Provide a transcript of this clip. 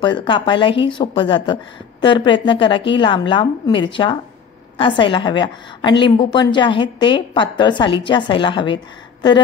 कापायलाही सोपं जातं. तर प्रयत्न करा की लांब लांब मिरच्या असायला हव्या आणि लिंबू पण जे आहेत ते पातळ सालीचे असायला हवेत. तर.